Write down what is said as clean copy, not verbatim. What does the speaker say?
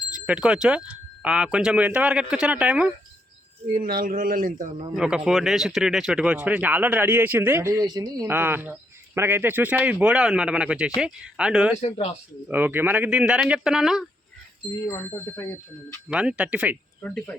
పెట్టుకోవచ్చు. కొంచెం ఎంతవరకు పెట్టుకోవచ్చు టైము? ఈ 4 రోజులలో ఇంత ఉన్నా. ఒక 4 డేస్, 3 డేస్ పెట్టుకోవచ్చు friends. Already ready చేసింది. రెడీ చేసింది. మనకైతే చూసినా ఇది బోడా అనమాట మనకు వచ్చేసి. అండ్ వస్తుంది. ఓకే, మనకి దీని ధర ఏం చెప్తున్నా? ఇది 125 చెప్తున్నాను. 135. 25.